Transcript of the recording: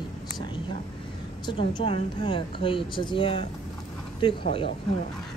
闪一下，这种状态可以直接对口遥控了。